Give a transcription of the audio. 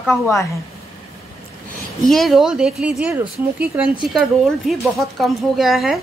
पका हुआ है। ये रोल देख लीजिए, स्मोकी क्रंची का रोल भी बहुत कम हो गया है।